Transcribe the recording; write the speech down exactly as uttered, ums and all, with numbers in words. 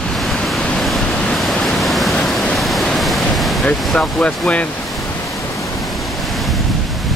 There's the southwest wind.